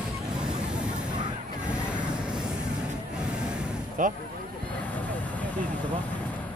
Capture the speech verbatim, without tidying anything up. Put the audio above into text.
Co? Ito ba?